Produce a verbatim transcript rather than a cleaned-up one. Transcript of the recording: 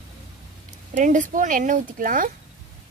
ரெண்டு ஸ்பூன் எண்ணெய் ஊற்றிக்கலாம்.